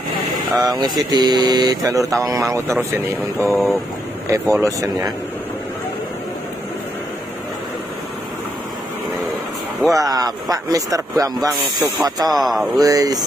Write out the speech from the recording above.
Ngisi di jalur Tawangmangu terus ini untuk Evolutionnya. Wah, Pak Mr. Bambang Sukoco, wis.